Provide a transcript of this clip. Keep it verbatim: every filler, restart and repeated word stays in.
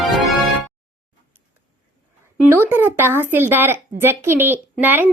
నూతన తహసీల్దార్ జక్కిని నరేంద్ర.